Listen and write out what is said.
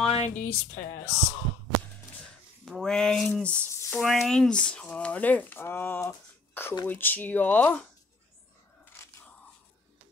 These pass. Brains, brains, Koichiro.